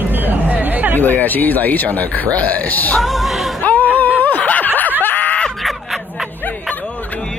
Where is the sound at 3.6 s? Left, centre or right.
Left.